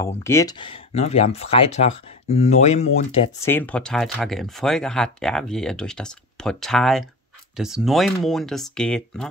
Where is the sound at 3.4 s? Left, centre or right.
Centre.